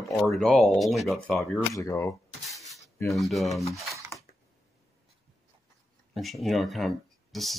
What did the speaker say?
Art at all only about 5 years ago. And, you know, kind of, this